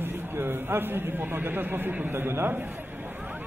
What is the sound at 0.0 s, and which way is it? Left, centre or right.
A man's voice, right.